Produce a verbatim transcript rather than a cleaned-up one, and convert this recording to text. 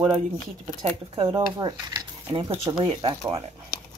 Whatever, you can keep the protective coat over it and then put your lid back on it.